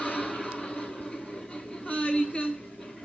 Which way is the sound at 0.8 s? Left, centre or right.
Centre.